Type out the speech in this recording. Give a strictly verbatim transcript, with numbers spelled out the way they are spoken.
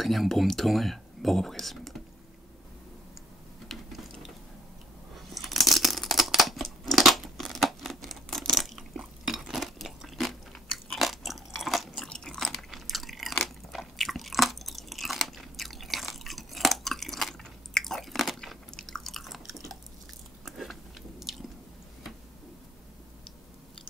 그냥 몸통을 먹어보겠습니다.